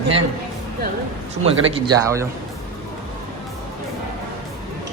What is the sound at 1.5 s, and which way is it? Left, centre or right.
Speech, centre.